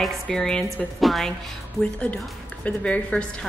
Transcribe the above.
Experience with flying with a dog for the very first time.